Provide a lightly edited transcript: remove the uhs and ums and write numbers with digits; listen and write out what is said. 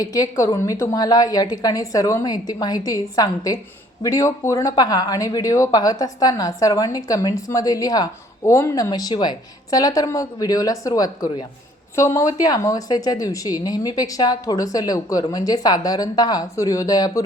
एक एक करून मी तुम्हाला या ठिकाणी सर्व माहिती सांगते. व्हिडिओ पूर्ण पहा आणि व्हिडिओ पाहत असताना सर्वांनी कमेंट्समध्ये लिहा ओम नम शिवाय. चला तर मग व्हिडिओला सुरुवात करूया. सोमवती अमावस्येच्या दिवशी नेहमीपेक्षा थोडंसं लवकर म्हणजे साधारणतः सूर्योदयापूर्वी.